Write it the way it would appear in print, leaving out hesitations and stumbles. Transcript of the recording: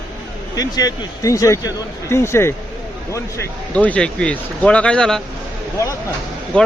321. 300. 200. 300. 200. 221. गोळा काय झाला? गोळाच ना. गोळा.